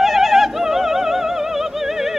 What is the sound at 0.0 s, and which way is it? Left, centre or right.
Opera, centre.